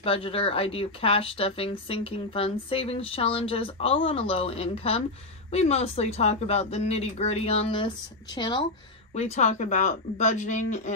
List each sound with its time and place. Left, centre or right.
0.0 s speech: centre